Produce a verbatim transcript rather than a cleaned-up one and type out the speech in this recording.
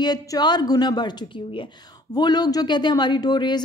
है, चार गुना बढ़ चुकी हुई है। वो लोग जो कहते हैं हमारी डो रेज।